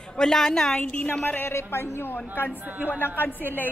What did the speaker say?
Wala na, hindi na marerepan yun. Walang cancellation.